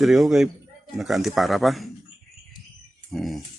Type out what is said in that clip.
Diri, oh, kay naka-antipara pa.